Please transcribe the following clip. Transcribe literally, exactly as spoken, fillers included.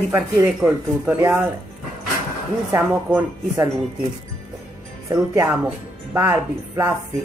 Di partire col tutorial iniziamo con i saluti. Salutiamo Barbie, Fluffy.